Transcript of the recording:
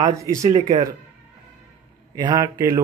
आज इसे लेकर यहाँ के लोग।